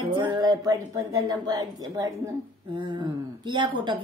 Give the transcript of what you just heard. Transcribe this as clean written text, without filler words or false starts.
പഠിപ്പെന്തെല്ലാം പാടുന്നു. കിയാക്കൂട്ട.